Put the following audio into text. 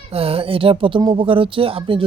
এটার প্রথম উপকার হচ্ছে আপনি।